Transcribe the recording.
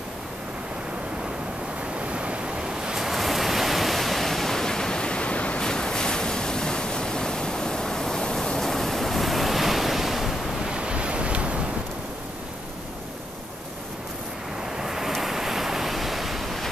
(no speech)